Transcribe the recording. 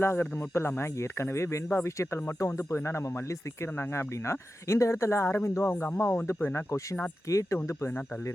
உள்ளாகிறது மட்டும் இல்லாமல் ஏற்கனவே வெண்பா விஷயத்தில் மட்டும் வந்து போயினா நம்ம மல்லி சிக்கியிருந்தாங்க அப்படின்னா இந்த இடத்துல அரவிந்தும் அவங்க அம்மாவை வந்து போயினா கொஷினாக கேட்டு வந்து போயினா தள்ளி.